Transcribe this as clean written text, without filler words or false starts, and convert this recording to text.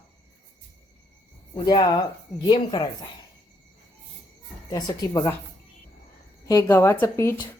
उद्या गेम करायचा आहे, त्यासाठी बघा हे गव्हाचं पीठ.